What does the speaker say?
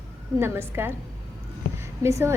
नमस्कार, मी सौ.